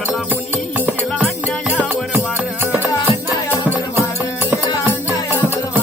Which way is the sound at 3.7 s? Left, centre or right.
Right.